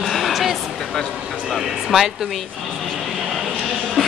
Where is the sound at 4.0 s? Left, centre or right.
Centre.